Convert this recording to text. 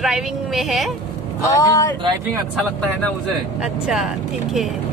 Driving में है और ड्राइविंग अच्छा लगता है ना मुझे। अच्छा ठीक है।